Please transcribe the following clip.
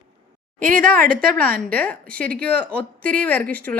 ഇനി ഇതാ അടുത്ത പ്ലാന്റ്. ശരിക്കും ഒത്തിരി പേർക്ക് ഇഷ്ടമുള്ള